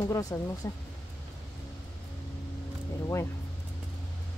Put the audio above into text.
Grosas, no sé. Pero bueno.